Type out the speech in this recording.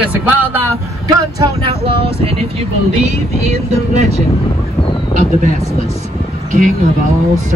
Majestic wildlife, gun-toting outlaws, and if you believe in the legend of the basilisk, king of all.